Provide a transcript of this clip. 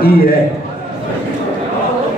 E.